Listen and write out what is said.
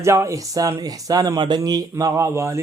ഇഹ്സാൻ, ഇഹ്സാൻ മടങ്ങി, മഅ.